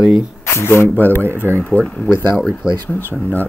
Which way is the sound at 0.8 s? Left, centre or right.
Left.